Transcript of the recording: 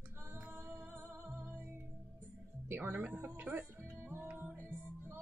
the ornament hook to it.